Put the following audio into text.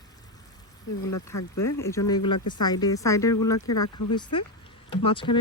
এগুলো থাকবে, এই জন্য এগুলাকে সাইডের গুলাকে রাখা হয়েছে, মাঝখানে।